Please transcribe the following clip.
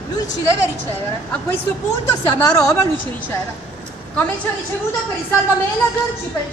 Lui ci deve ricevere. A questo punto siamo a Roma, lui ci riceve. Come ci ha ricevuto per il Salva Manager, ci